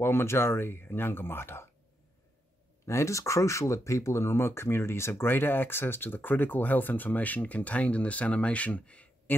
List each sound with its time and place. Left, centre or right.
0.0 s speech: left
2.9 s speech: left